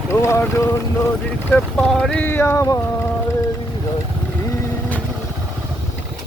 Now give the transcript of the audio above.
তোমার জন্য দিতে পারি আমার হৃদয়।